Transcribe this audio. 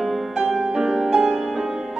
(no speech)